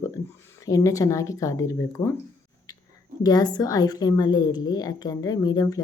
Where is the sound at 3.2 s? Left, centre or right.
Centre.